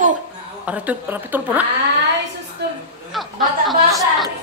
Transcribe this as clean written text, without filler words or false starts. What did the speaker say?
Arato, Raffy Tulfo na. Ay, sus, bata-bata.